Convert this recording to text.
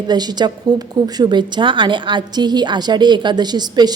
एकादशीच्या खूप खूप शुभेच्छा आणि आजची ही आषाढी एकादशी स्पेशल.